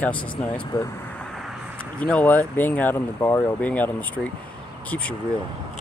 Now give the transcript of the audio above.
Castle's nice, but you know what? Being out on the barrio, being out on the street, keeps you real.